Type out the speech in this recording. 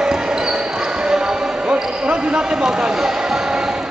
Rozumiem na teba, Dani.